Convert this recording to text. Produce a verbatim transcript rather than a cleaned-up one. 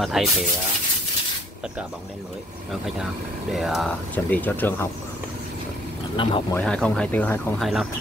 Thay thế tất cả bóng đèn mới cho khách hàng để uh, chuẩn bị cho trường học năm học mới hai không hai tư hai không hai lăm.